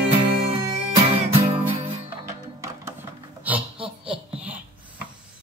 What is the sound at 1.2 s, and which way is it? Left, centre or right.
Music, right.